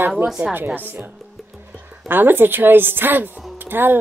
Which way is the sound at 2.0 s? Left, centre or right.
Right.